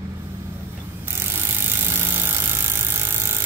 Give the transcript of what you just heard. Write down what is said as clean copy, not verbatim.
(no speech)